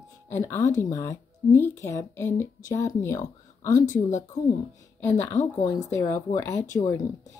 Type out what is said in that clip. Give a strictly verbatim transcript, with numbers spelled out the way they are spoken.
and Adami, Nekeb, and Jabneel, unto Lakum, and the outgoings thereof were at Jordan.